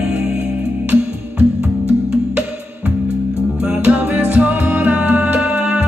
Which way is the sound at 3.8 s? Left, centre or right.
Right.